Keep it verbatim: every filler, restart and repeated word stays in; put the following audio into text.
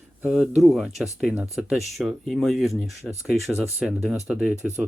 Е, Друга частина — це те, що ймовірніше, скоріше за все, на дев'яносто дев'ять відсотків.